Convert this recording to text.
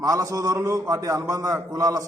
మాల సోదరులు, వాటి అనుబంధ కులాల.